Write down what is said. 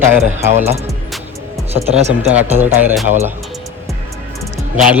Tyre आहे हा वाला, 17 समथिंग 18 टायर आहे हा वाला. गाडी.